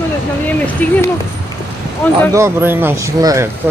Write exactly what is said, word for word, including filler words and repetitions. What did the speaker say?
Da na vrijeme stignemo. Onda... A dobro, imaš, gle, to.